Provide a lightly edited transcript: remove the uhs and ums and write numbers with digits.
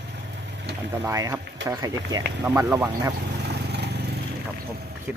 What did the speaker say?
อันตรายนะครับ ถ้าใครจะแกะระมัดระวังนะครับ นี่ครับผมคิด